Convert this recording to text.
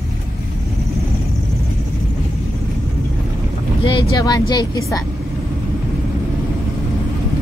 जय जवान जय किसान.